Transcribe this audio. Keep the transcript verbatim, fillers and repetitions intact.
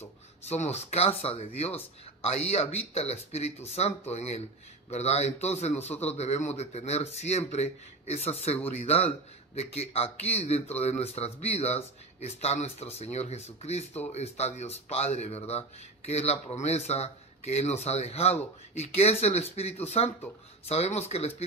Somos casa de Dios. Ahí habita el Espíritu Santo en él, ¿verdad? Entonces nosotros debemos de tener siempre esa seguridad de que aquí dentro de nuestras vidas está nuestro Señor Jesucristo, está Dios Padre, ¿verdad? Que es la promesa que Él nos ha dejado. ¿Y qué es el Espíritu Santo? Sabemos que el Espíritu